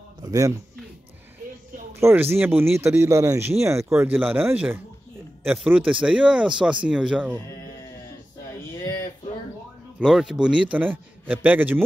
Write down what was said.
Tá vendo? Florzinha bonita ali, laranjinha, cor de laranja. É fruta isso aí ou é só assim? Eu já... É, isso aí é flor. Flor, que bonita, né? É pega de